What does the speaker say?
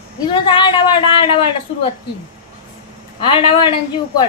इथूनच आरडा वारडा आरडा वारडा सुरुवात केली. आरडा वारडा आणि जीव कोरडा.